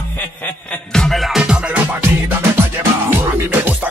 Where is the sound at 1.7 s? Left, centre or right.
Centre.